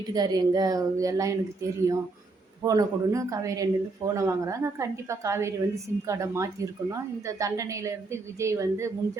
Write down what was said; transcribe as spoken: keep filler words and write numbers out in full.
வீட்டுக்காரர் எங்கே, எல்லாம் எனக்கு தெரியும், ஃபோனை கொடுன்னு காவேரி அண்ணிலேருந்து ஃபோனை வாங்குறாங்க. கண்டிப்பாக காவேரி வந்து சிம் கார்டை மாற்றிருக்கணும். இந்த தண்டனையிலேருந்து விஜய் வந்து முடிஞ்ச.